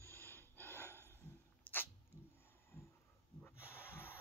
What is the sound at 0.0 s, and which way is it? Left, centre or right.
Gasp, left.